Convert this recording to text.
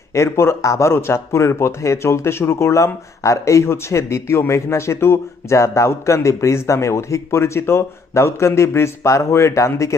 এরপর আবারও চাঁদপুরের পথে চলতে শুরু করলাম। আর এই হচ্ছে দ্বিতীয় মেঘনা সেতু, যা দাউদকান্দি ব্রিজ নামে অধিক পরিচিত। দাউদকান্দি ব্রিজ পার হয়ে ডান দিকে